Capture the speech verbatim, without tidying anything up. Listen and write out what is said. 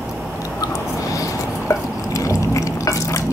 (no speech)